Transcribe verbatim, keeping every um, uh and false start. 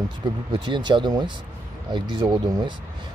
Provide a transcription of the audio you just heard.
Un petit peu plus petit, un tiers de moins, avec dix euros de moins.